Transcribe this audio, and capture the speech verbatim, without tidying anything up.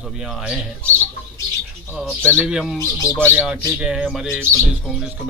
सब यहाँ आए हैं। पहले भी हम दो बार यहाँ आके गए हैं। हमारे प्रदेश कांग्रेस कमेटी।